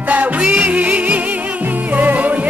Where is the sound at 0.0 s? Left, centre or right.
Right.